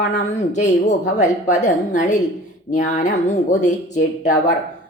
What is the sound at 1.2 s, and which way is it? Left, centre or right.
A woman's voice, left.